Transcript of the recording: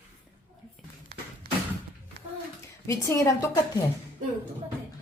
위층이랑 똑같아. 응, 똑같아.